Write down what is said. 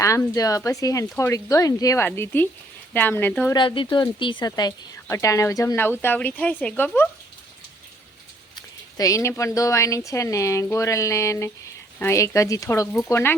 આમ પછી હેને થોડીક દોઈને રેવા દીધી, રામને ધવરાવી દીધો ને તી છતાંય અટાણે જમના ઉતાવળી થાય છે ગબુ, તો એને પણ દોવાની છે ને ગોરલને ને એક હજી થોડોક ભૂકો નાખ.